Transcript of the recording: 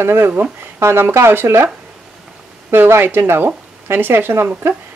വേവും, നമുക്ക് ആവശ്യമുള്ള വേവായിട്ടുണ്ടാവും. അതിന് ശേഷം നമുക്ക്